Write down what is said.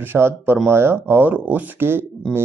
इरशाद फरमाया, और उसके।